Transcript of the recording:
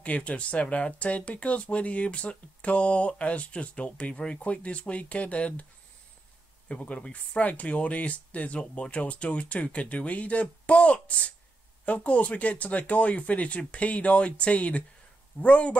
Give them 7 out of 10 because Williams' car has just not been very quick this weekend, and if we're going to be frankly honest, there's not much else those two can do either. But, of course, we get to the guy who finished in P19, Romain.